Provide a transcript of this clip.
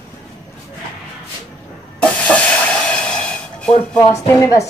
और पास्ते में वैसे।